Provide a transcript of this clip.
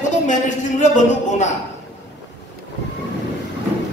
ᱫᱚ ᱢᱮᱱ ᱥᱴᱨᱤᱢ ᱨᱮ ᱵᱟᱹᱱᱩᱜ ᱵᱚᱱᱟ᱾